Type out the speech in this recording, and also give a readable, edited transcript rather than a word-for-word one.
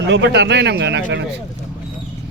లోపల టర్న్ అయినాం కదా అక్కడ నుంచి.